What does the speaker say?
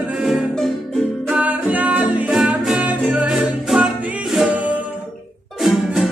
A real y a medio el cuartillo.